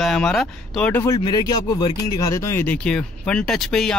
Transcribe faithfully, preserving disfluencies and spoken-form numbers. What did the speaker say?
है हमारा। तो auto fold mirror की आपको वर्किंग दिखा देता हूँ। ये देखिए वन टच पे ही।